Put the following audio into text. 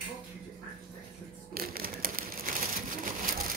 Helps you to access and store your memories.